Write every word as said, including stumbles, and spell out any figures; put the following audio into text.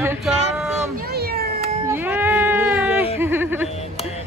Welcome! Yay!